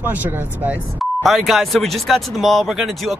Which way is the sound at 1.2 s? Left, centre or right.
Centre.